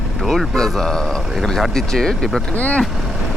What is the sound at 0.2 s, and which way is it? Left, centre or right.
Speech, centre.